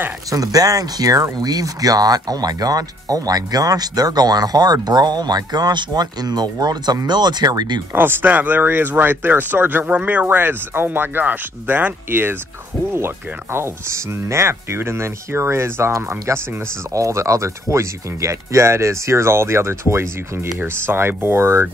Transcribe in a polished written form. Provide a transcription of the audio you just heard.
So in the bag here, we've got, oh my god, oh my gosh, they're going hard, bro. Oh my gosh, what in the world? It's a military dude. Oh snap, there he is right there, Sergeant Ramirez. Oh my gosh, that is cool looking. Oh snap, dude. And then here is, I'm guessing this is all the other toys you can get. Yeah, it is. Here's all the other toys you can get here. Cyborg.